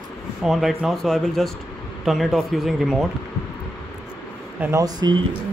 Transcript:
On right now, so I will just turn it off using remote. And now see